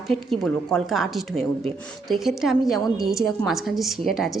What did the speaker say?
কী বলবো, কলকা আর্টিস্ট হয়ে উঠবে। তো এক্ষেত্রে আমি যেমন দিয়েছি, দেখো মাঝখানে যে শিরাটা আছে।